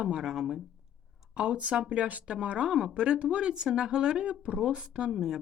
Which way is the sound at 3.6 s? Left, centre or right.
Centre.